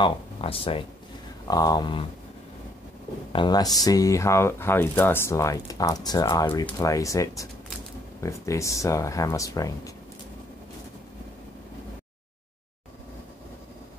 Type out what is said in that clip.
I say. And let's see how it does like after I replace it with this hammer spring.